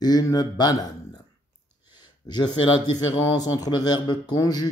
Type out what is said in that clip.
Une banane. Je fais la différence entre le verbe conjugué.